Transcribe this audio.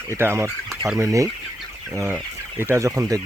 এটা আমার ফার্মে নেই। এটা যখন দেখবেন।